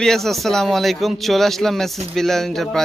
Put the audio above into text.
আসসালামু আলাইকুম, চলে আসলাম মেসেজ বিলাল এন্টারপ্রাইজ।